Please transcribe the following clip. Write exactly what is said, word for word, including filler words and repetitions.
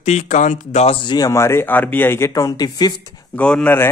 शक्तिकांत दास जी हमारे R B I के twenty fifth governor हैं।